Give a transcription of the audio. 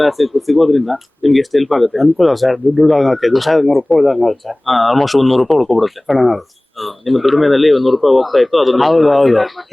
ಸಿಗೋದ್ರಿಂದ ನಿಮ್ಗೆ ಎಷ್ಟು ಹೆಲ್ಪ್ ಆಗುತ್ತೆ? ಅನುಕೂಲ ಸರ್, ದುಡ್ಡು ಉಳ್ದಂಗೆ ಆಗುತ್ತೆ. ದಿವಸ 100 ರೂಪಾಯಿ ಉಳ್ದಂಗೆ ಆಗುತ್ತೆ ಸರ್. ಆಲ್ಮೋಸ್ಟ್ 100 ರೂಪಾಯಿ ಉಳ್ಕೊಬಿಡುತ್ತೆ. ಕಡಿಮೆ ಆಗುತ್ತೆ. ನಿಮ್ಮ ದುಡಿಮೆನಲ್ಲಿ 100 ರೂಪಾಯಿ ಹೋಗ್ತಾ ಇತ್ತು ಅದು. ಹೌದು ಹೌದು.